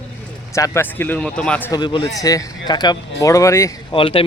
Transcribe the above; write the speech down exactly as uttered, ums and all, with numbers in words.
চার পাঁচ কিলোর মতো মাছ হবে বলেছে কাকা। বড় বাড়ি অল টাইম।